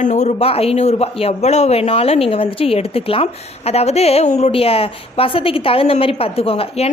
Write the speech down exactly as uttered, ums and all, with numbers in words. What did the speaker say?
நூறுரூபா, ஐநூறுரூபா எவ்வளோ வேணாலும் நீங்கள் வந்துட்டு எடுத்துக்கலாம். அதாவது உங்களுடைய வசதிக்கு தகுந்த மாதிரி பார்த்துக்கோங்க. ஏன்னா.